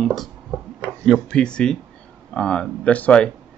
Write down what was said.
Your PC. That's why.